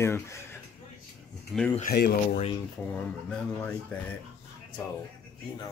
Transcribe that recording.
New halo ring for him or nothing like that. So, you know.